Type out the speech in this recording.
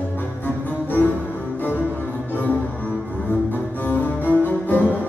(no speech)